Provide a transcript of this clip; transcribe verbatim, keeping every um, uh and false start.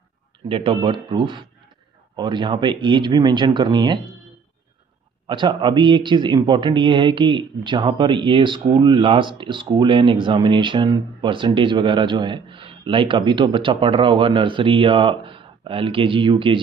Date of birth proof, और यहाँ पे एज भी मेंशन करनी है। अच्छा, अभी एक चीज़ इम्पोर्टेंट ये है कि जहाँ पर ये school last school and examination percentage वगैरह जो है, लाइक अभी तो बच्चा पढ़ रहा होगा नर्सरी या एल के जी, यू के जी।